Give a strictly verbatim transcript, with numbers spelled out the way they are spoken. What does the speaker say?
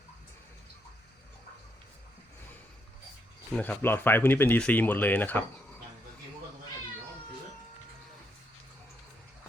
นะครับหลอดไฟพวกนี้เป็น DC หมดเลยนะครับ